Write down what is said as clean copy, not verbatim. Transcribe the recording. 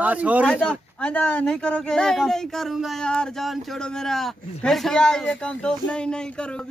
Sorry. आइंदा नहीं करोगे ये काम? नहीं करूंगा यार, जान छोड़ो मेरा। फिर किया है ये काम तो? नहीं, नहीं करूंगा।